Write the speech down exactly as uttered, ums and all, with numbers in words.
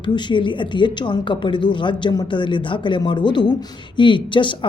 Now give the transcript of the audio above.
ಪಿಯುಸಿಯಲ್ಲಿ ಅತಿ ಹೆಚ್ಚು ಅಂಕ ಪಡೆದು ರಾಜ್ಯ ಮಟ್ಟದಲ್ಲಿ ದಾಖಲೆ ಮಾಡುವುದು ಈ ಚೆಸ್.